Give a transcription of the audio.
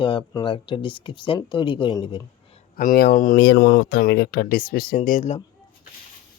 আপনারা একটা ডিসক্রিপশান তৈরি করে নেবেন। আমি আমার নিজের মন মতো আমি একটা ডিসক্রিপশান দিয়ে দিলাম।